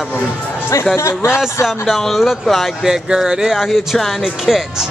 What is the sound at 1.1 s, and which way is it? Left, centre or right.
Speech, left.